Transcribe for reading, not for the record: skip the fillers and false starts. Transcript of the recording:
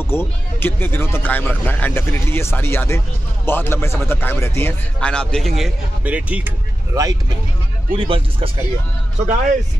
को कितने दिनों तक कायम रखना है। एंड डेफिनेटली ये सारी यादें बहुत लंबे समय तक कायम रहती हैं। एंड आप देखेंगे मेरे ठीक राइट में पूरी बस डिस्कस करिए। So guys.